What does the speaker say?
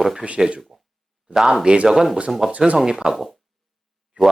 표시해주고, 그 다음 내적은 무슨 법칙은 성립하고?